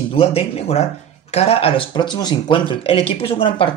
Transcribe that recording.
Duda deben mejorar cara a los próximos encuentros. El equipo hizo un gran partido.